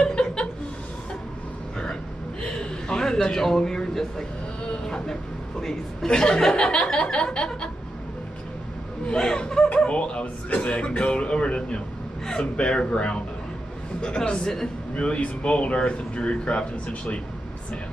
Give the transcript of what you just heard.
All right. I'm gonna nudge all of you and just like, catnip, please. I was just gonna say I can go over to some bare ground. I don't know. Really use mold earth and druidcraft and essentially sand.